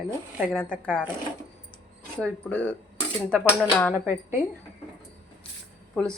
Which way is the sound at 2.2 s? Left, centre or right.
Centre.